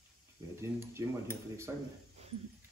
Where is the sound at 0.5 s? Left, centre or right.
Centre.